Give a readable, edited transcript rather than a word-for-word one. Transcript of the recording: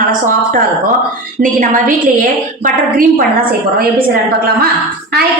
நல்லா சாஃப்டாக இருக்கும். இன்னைக்கு நம்ம வீட்லேயே பட்டர் க்ரீம் பண்ணி தான் செய்ய போகிறோம். எப்படி செய்யலாம்னு பார்க்கலாமா? ஹாய்.